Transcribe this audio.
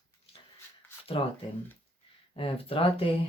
Втрати. Втрати.